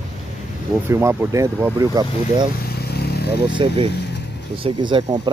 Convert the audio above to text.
Vou filmar por dentro, vou abrir o capô dela para você ver. Se você quiser comprar.